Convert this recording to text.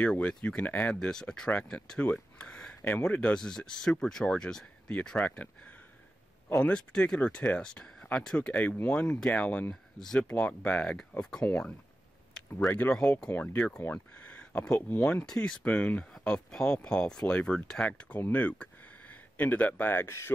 With, you can add this attractant to it. And what it does is it supercharges the attractant. On this particular test, I took a 1 gallon Ziploc bag of corn, regular whole corn, deer corn. I put 1 teaspoon of pawpaw flavored Tactical Nuke into that bag.